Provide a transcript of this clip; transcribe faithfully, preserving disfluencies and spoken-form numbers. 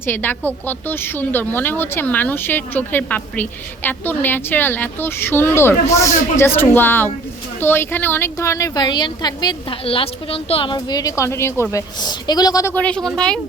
দেখো কত সুন্দর, মনে হচ্ছে মানুষের চোখের পাপড়ি, এত ন্যাচারাল, এত সুন্দর, জাস্ট ওয়াও। তো এখানে অনেক ধরনের ভ্যারিয়েন্ট থাকবে, লাস্ট পর্যন্ত আমার ভিডিওটি কন্টিনিউ করবে। এগুলো কত করে সুমন ভাই?